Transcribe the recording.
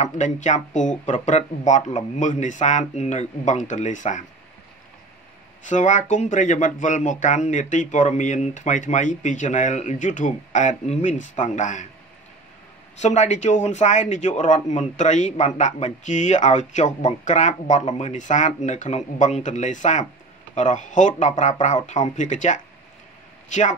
ដេញចាប់ពួកប្រព្រឹត្តបទល្មើសនេសាទនៅបឹងទន្លេសាប។ ស្វាគមន៍ប្រិយមិត្តវិលមកកាន់នាទីព័ត៌មានថ្មីៗពី Channel YouTube Admin Standard។ សម្ដេចតេជោហ៊ុនសែននាយករដ្ឋមន្ត្រីបានដាក់បញ្ជាឲ្យចុះបង្ក្រាបបទល្មើសនេសាទនៅក្នុងបឹងទន្លេសាប រហូតដល់ប្រើប្រាស់ឧទ្ធម្ភាគចក្រចាប់